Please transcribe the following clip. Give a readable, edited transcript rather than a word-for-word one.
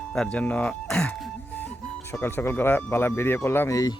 তার জন্য সকাল সকাল বেলা বেরিয়ে পড়লাম। এই।